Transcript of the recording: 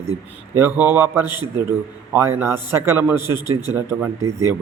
యెహోవా పరిశుద్ధుడు, ఆయన సకలమును సృష్టించినటువంటి దేవుడు.